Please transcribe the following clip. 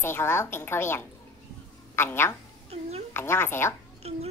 Say hello in Korean. 안녕. 안녕. 안녕하세요. 안녕.